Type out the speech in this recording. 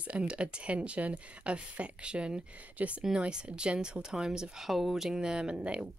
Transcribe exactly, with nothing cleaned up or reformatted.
And attention, affection, just nice gentle times of holding them, and they will